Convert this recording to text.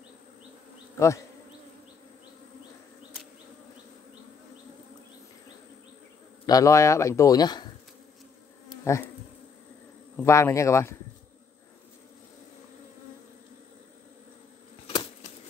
Rồi. Đó loài bánh tổ nhá. Đây. Vàng này nha các bạn.